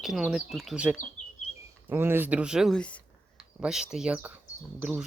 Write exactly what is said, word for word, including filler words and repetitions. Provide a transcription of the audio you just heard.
Ну, вони тут уже вони здружились. Бачите, як дружать.